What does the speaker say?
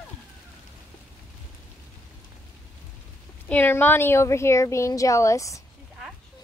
And Armani over here being jealous.